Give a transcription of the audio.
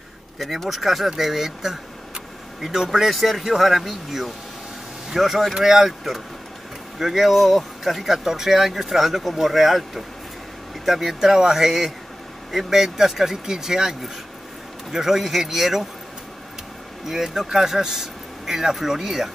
Tenemos casas de venta. Mi nombre es Sergio Jaramillo. Yo soy realtor. Yo llevo casi 14 años trabajando como realtor. Y también trabajé en ventas casi 15 años. Yo soy ingeniero y vendo casas en la Florida.